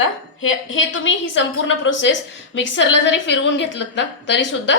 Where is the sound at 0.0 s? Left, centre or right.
Left.